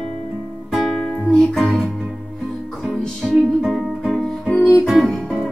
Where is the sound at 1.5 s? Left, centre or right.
Centre.